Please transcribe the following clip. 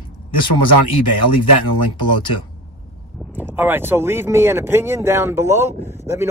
This one was on eBay. I'll leave that in the link below too. All right, so leave me an opinion down below. Let me know.